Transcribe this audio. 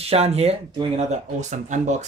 Shan here, doing another awesome unbox.